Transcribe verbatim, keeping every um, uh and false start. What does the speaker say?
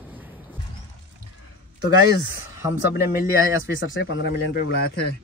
तो गाइज हम सब ने मिल लिया है S P sir से, पंद्रह मिलियन पे बुलाए थे।